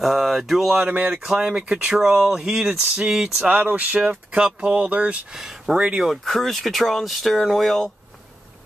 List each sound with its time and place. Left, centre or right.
0.0 s speech: centre
0.8 s speech: right
1.1 s speech: centre
3.4 s speech: right
5.3 s speech: centre
6.2 s speech: centre